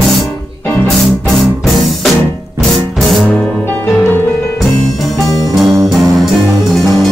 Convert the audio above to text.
(no speech)